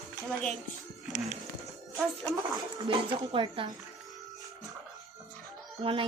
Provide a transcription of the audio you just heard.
Yung mag-gauge. Tapos, ano ka? Bilid sa akong kwarta. 1.